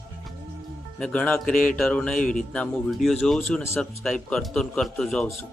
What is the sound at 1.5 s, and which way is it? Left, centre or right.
Speech, left.